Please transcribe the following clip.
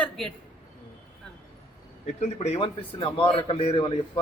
Gate. ఎట్లుంది ఇప్పుడు? ఏమనిపిస్తుంది? అమ్మవారు అక్కడ లేరు, ఏమైనా చెప్పాలి?